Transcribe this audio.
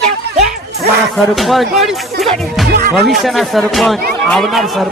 અમારા સરપંચ, ભવિષ્યના સરપંચ, આવનાર સરપંચ.